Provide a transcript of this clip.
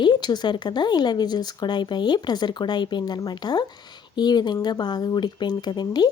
చూసారు కదా, ఇలా విజిల్స్ కూడా అయిపోయాయి, ప్రెషర్ కూడా అయిపోయింది అనమాట. ఈ విధంగా బాగా ఉడికిపోయింది కదండి.